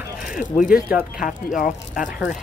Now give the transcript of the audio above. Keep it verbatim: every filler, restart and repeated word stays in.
We just dropped Kathy off at her.